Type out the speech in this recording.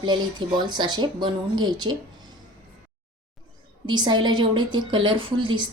आपल्याला इथे बॉल्स असे बनवून घ्यायचे. दिसायला जेवढे ते कलरफुल दिसतात.